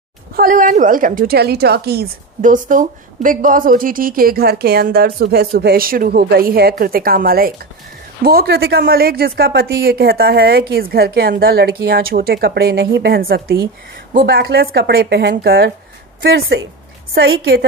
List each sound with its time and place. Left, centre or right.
0.4 s a woman's voice: right